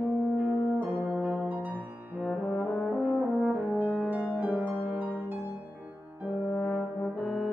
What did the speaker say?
(no speech)